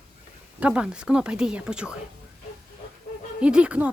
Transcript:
Кабан, з Кнопа, йди, я почухаю. Іди, Кнопа.